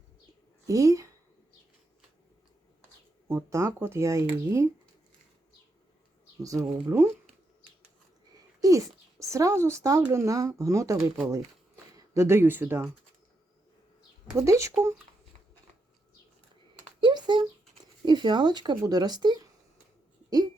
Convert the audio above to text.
І отак от я її зроблю. І сразу ставлю на гнотовий полив. Додаю сюди водичку. І все. І фіалочка буде рости і